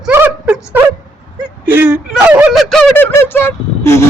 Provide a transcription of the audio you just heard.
Sir, నా వల్ల కావడం లేదు సార్.